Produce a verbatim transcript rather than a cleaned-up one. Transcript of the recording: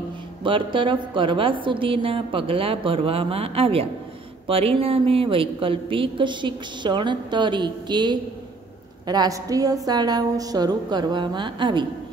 બરતરફ કરવા સુધીના પગલાં ભરવામાં આવ્યા. પરિણામે વૈકલ્પિક શિક્ષણ તરીકે રાષ્ટ્રીય શાળાઓ શરૂ કરવામાં આવી.